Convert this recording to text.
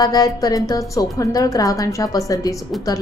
बागायतपर्यंत चोखंदळ ग्राहकांच्या पसंतीस उतरला.